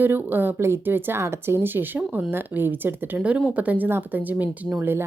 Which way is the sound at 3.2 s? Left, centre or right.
Centre.